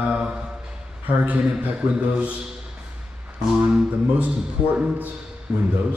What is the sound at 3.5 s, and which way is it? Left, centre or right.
A man's voice, right.